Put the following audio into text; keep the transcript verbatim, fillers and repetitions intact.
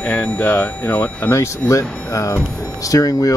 And uh, you know, a nice lit um, steering wheel.